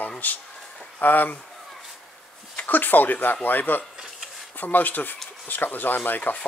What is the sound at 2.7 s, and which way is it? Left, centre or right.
Speech, left.